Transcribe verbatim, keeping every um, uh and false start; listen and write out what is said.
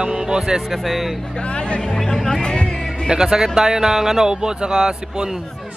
Ang boses kasi nagkasakit tayo ng ano, ubo at saka sipon.